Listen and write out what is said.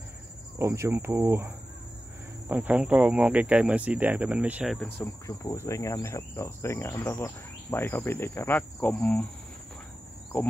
อมชมพู บางครั้งก็มองไกลๆเหมือนสีแดงแต่มันไม่ใช่เป็นชมพูสวยงามนะครับ ดอกสวยงามแล้วก็ใบเขาเป็นเอกลักษณ์กลม กลม